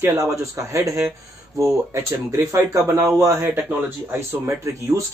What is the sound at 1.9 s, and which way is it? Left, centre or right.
Speech, right.